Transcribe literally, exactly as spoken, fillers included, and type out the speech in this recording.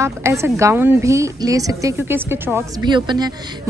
आप ऐसा गाउन भी ले सकते हैं क्योंकि इसके चौक्स भी ओपन है।